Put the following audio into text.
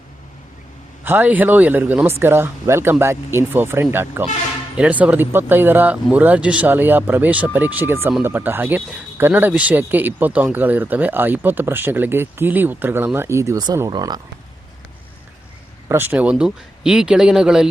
Hi, hello, ಎಲ್ಲರಿಗೂ ನಮಸ್ಕಾರ. Welcome back infofriend.com. 2025ರ Morarji ಶಾಲೆಯ ಪ್ರವೇಶ ಪರೀಕ್ಷೆಗೆ ಸಂಬಂಧಪಟ್ಟ ಹಾಗೆ ಕನ್ನಡ ವಿಷಯಕ್ಕೆ 20 ಅಂಕಗಳಿರುತ್ತವೆ. ಆ 20 ಪ್ರಶ್ನೆಗಳಿಗೆ ಕೀಲಿ ಉತ್ತರಗಳನ್ನು ಈ ದಿವಸ ನೋಡೋಣ. ಪ್ರಶ್ನೆ 1: ಈ ಕೆಳಗಿನಗಳಲ್ಲಿ.